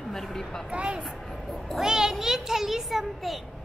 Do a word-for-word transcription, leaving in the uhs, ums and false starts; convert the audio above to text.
மறுபடியும் பார்ப்போம். Guys, wait, I need to tell you something.